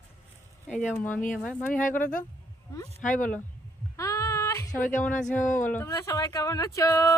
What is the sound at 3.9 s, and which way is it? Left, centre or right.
Female singing, centre.